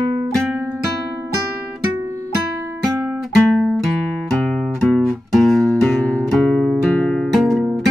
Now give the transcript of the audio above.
(no speech)